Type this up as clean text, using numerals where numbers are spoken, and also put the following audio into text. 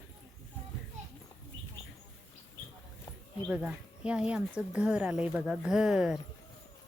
हे बघा, हे आहे आमचं घर आलंय बघा घर.